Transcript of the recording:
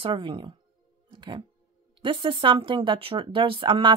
Serving you. Okay. This is something that there's a